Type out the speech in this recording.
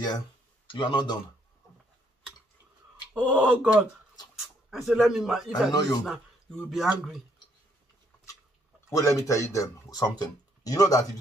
Yeah, you are not done. Oh God. I said, let me, if I do it now, you will be angry. Well, let me tell you them something. You know that if